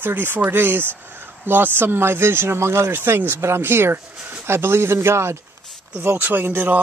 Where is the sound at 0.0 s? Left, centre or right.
Right.